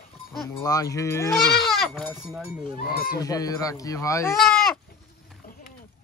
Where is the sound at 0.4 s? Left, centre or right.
Centre.